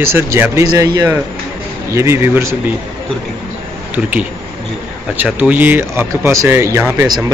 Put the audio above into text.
ये sir Japanese है या ये भी व्यूवर्स भी? तुर्की। तुर्की। जी। अच्छा, तो ये आपके पास है, यहाँ पे असेंबल।